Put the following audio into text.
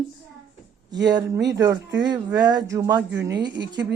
24'ü ve Cuma günü.